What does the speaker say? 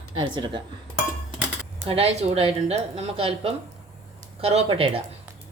അരച്ചെടുക്കാം. കടായി ചൂടായിട്ടുണ്ട്. നമുക്ക് അല്പം കറുവപ്പട്ട ഇടാം.